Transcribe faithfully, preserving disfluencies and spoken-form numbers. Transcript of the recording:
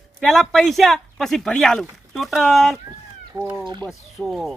પેલા પૈસા, પછી ભરી આલું. ટોટલ બસો.